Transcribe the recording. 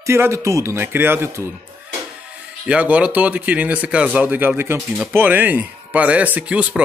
Tirar de tudo, né? Criar de tudo. E agora eu tô adquirindo esse casal de galo de Campina. Porém, parece que os